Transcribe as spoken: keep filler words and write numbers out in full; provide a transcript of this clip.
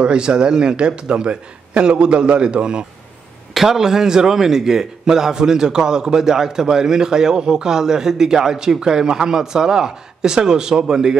Waxay saadaalinayeen qeybta dambe in lagu daldali doono. Karl Heinz Rummenigge, madaxa fulinta kooxda kubadda cagta Bayern Munich, ayaa wuxuu ka hadlay xidiga cajiibka ee Maxamed Salaax, isagoo soo bandhigay.